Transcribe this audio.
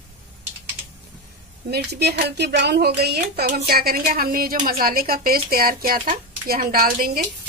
मिर्च भी हल्की ब्राउन हो गई है। तो अब हम क्या करेंगे, हमने ये जो मसाले का पेस्ट तैयार किया था ये हम डाल देंगे।